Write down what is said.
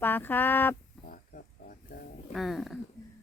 ปลาครับ ปลาครับปลาครับ อ่า